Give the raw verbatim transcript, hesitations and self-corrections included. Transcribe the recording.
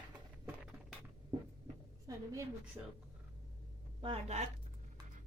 Şöyle bir buçuk bardak.